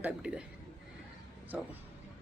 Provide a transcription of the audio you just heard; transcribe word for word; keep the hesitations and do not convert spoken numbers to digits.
ಆಗಿಬಿಟ್ಟಿದೆ. ಸೊ.